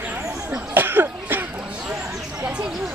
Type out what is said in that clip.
2015。